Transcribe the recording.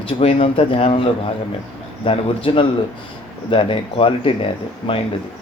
మర్చిపోయిందంతా ధ్యానంలో భాగమే. దాని ఒరిజినల్ దాని క్వాలిటీనే అది మైండ్ది.